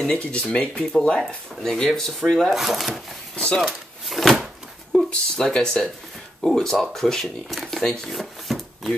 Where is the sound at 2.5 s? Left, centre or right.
Centre.